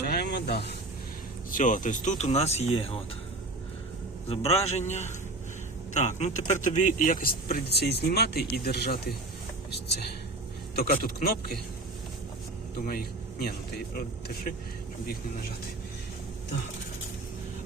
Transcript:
Маємо, да. Все, тобто тут у нас є от зображення. Так, ну тепер тобі якось прийдеться і знімати, і держати ось це. Тільки тут кнопки. Думаю, їх. Ні, ну ти от держи, щоб їх не нажати. Так.